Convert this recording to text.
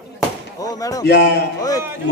या.